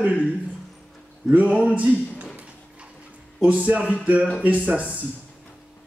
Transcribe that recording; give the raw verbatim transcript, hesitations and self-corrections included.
Le livre, le rendit au serviteur et s'assit.